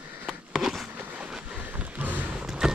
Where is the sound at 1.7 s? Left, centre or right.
Right.